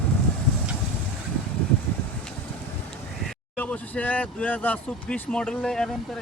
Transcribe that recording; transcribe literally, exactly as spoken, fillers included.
অবশেষে দুই হাজার চব্বিশ মডেলের অ্যাভেঞ্চার।